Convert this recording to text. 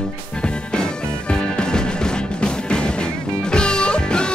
Blue, blue.